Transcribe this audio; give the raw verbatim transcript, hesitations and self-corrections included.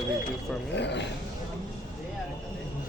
Video for me.